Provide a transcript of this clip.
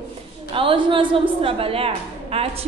Aonde nós vamos trabalhar a